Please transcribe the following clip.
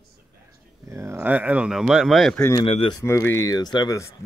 Yeah, I don't know. My opinion of this movie is I was